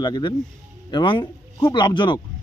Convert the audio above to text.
লাগিয়ে দেন এবং খুব লাভজনক।